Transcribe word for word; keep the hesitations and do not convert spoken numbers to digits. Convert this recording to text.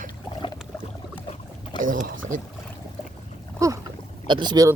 Ay nako, sakit. Huh. At least meron.